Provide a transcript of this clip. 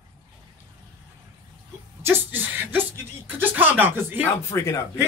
Just calm down, because here I'm freaking out, dude.